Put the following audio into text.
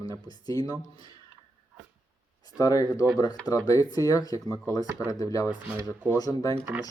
Не постійно. В старих добрих традиціях, як ми колись передивлялись майже кожен день, тому що.